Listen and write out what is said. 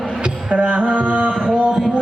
กราบขอบคุ